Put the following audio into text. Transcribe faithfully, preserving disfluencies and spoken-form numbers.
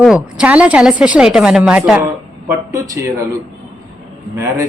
ఓ, చాలా చాలా special item అన్నమాట. సో, పట్టు చీరలు మ్యారేజ్.